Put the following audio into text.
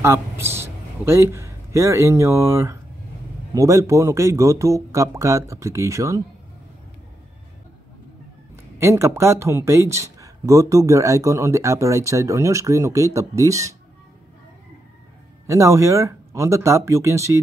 Apps. Okay, here in your mobile phone, okay, go to CapCut application. In CapCut homepage, go to gear icon on the upper right side on your screen. Okay, tap this. And now here on the top, you can see